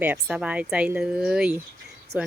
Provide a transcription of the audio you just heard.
แบบสบายใจเลย ส่วน